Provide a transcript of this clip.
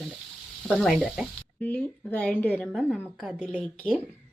അപ്പോൾ ഒന്ന് വഴണ്ടി വരട്ടെ. ഉള്ളി വഴണ്ടി വരുമ്പം നമുക്കതിലേക്ക്